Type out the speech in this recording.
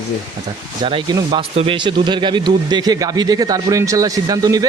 আচ্ছা, যারাই কিনুক বাস্তবে এসে দুধের গাভী দুধ দেখে গাভী দেখে তারপরে ইনশাল্লাহ সিদ্ধান্ত নিবে।